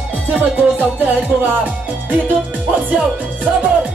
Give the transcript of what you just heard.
Xin mời cô sống trẻ hãy cùng nghi thức uống rượu ra.